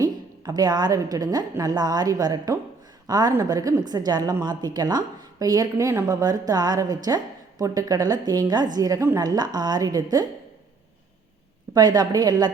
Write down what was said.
அப்படியே ஆற விட்டுடுங்க. நல்லா ஆறி வரட்டும். ஆறின பிறகு மிக்சர் ஜாரில் மாற்றிக்கலாம். இப்போ ஏற்கனவே நம்ம வறுத்து ஆற வச்ச பொட்டுக்கடலை, தேங்காய், ஜீரகம் நல்லா ஆறிடுத்து. இப்போ இதை அப்படியே எல்லா